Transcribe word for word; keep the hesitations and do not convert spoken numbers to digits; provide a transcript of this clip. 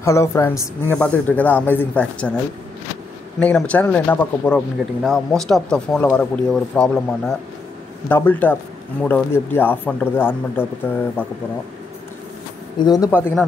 Hello friends, நீங்கள் பார்த்துக்கிட்டு இருக்கிறது amazing fact channel. இன்றைக்கி நம்ம சேனலில் என்ன பார்க்க போகிறோம் அப்படின்னு கேட்டிங்கன்னா, most of the ஃபோனில் வரக்கூடிய ஒரு ப்ராப்ளமான டபுள் டேப் மூடை வந்து எப்படி ஆஃப் பண்ணுறது ஆன் பண்ணுறதை பற்றி பார்க்க போகிறோம். இது வந்து பார்த்திங்கன்னா.